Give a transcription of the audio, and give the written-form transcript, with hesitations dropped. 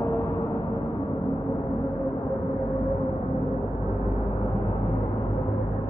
(no speech)